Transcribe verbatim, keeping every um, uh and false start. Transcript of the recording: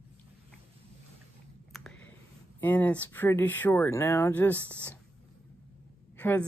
And it's pretty short now, just because